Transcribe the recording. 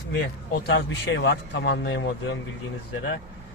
Mi? O tarz bir şey var. Tam anlayamadığım, bildiğiniz üzere.